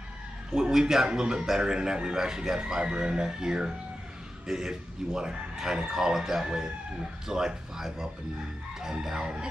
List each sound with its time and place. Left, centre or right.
0.5 s speech: centre